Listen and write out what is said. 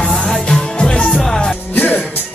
West side. Yeah.